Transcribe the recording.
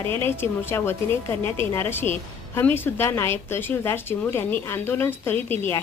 कार्यालय चिमूरच्या वतीने करण्यात येणार अशी हमी सुद्धा नायब तहसीलदार चिमूर यांनी आंदोलनस्थळी दिली आहे.